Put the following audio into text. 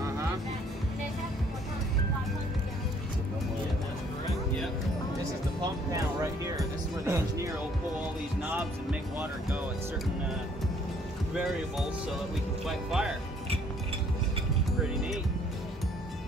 Uh-huh. And they have 500 gallons. Yeah, that's correct. Yep. This is the pump panel right here. This is where the engineer will pull all these knobs and make water go at certain variables so that we can fight fire. Pretty neat.